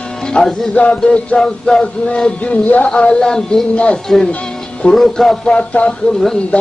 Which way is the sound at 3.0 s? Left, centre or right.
Centre.